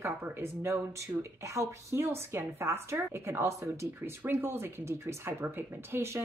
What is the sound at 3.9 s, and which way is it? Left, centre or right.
Speech, right.